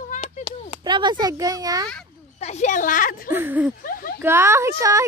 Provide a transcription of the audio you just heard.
Rápido. Pra você ganhar. Tá gelado. Corre, corre.